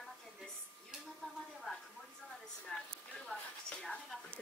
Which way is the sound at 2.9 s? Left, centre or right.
Centre.